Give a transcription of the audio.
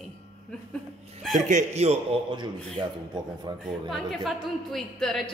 Perché io oggi ho litigato un po' con Franco Ordine. Ho anche fatto un tweet.